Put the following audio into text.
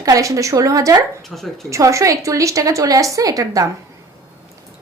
কালেকশনটা 16,641 টাকা চলে আসছে এটার দাম।